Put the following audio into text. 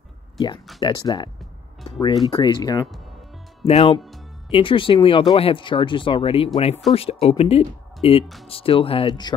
Yeah, that's that. Pretty crazy, huh? Now, interestingly, although I have charged this already, when I first opened it, it still had